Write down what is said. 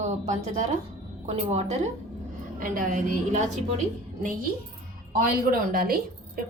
పంచదార, కొన్ని water and ఇది ఇలాచీ పొడి, నెయ్యి, ఆయిల్ కూడా ఉండాలి.